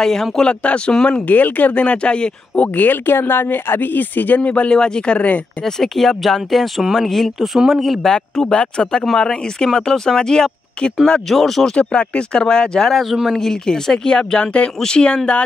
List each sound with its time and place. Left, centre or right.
0.0 s speech: centre
0.5 s speech: left
2.7 s speech: left
4.4 s speech: left
5.6 s speech: centre
7.3 s speech: centre
8.1 s speech: centre
11.7 s speech: left
12.9 s speech: centre
13.4 s speech: centre